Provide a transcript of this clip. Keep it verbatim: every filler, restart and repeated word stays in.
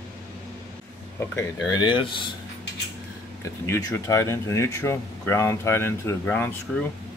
Okay, there it is. Got the neutral tied into neutral, ground tied into the ground screw.